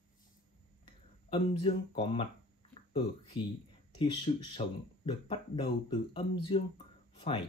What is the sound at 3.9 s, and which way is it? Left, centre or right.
Speech, centre.